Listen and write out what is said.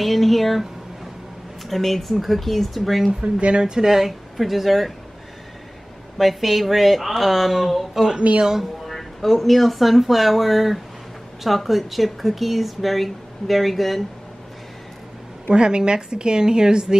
In here, I made some cookies to bring for dinner today for dessert. My favorite oatmeal sunflower chocolate chip cookies. Very, very good. We're having Mexican. Here's the